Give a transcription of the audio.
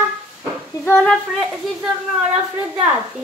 Si sono raffreddati?